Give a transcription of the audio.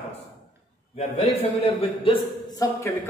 We are very familiar with this subchemical.